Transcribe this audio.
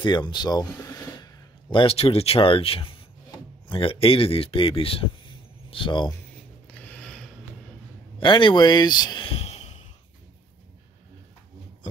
Lithium. So last two to charge. I got 8 of these babies. So anyways,